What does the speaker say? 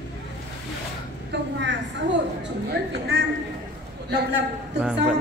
Cộng hòa xã hội chủ nghĩa Việt Nam, độc lập, tự do.